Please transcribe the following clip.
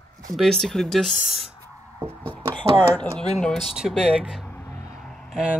Basically, this part of the window is too big, and